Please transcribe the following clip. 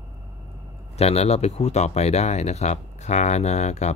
จากนั้นเราไปคู่ต่อไปได้นะครับ คานากับ